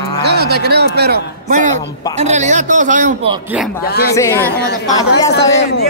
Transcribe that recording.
Yo no te creo, pero bueno, en realidad todos sabemos por quién va. Sí, ya sabemos.